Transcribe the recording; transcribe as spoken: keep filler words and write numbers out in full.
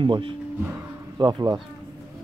Boş. Raflar.